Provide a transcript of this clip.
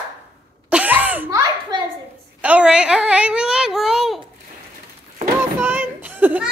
That's my presents. All right, relax. We're all fine.